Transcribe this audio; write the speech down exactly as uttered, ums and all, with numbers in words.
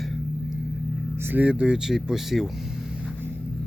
Слідуючий посів.